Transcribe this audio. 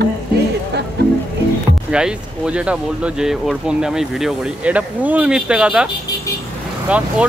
Guys, ও যেটা বললো যে ওর ফোন দিয়ে আমি ভিডিও করি, এটা পুরো মিথ্যে কথা। কারণ ওর